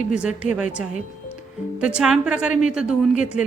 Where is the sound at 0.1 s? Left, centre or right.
Centre.